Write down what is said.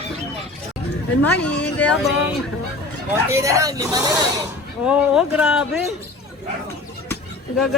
Good morning, Kuya Bong. Konti na lang, lima na lang eh. Oo, grabe. Ang